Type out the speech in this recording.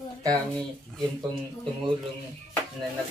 Kami, yun pong tumulong na.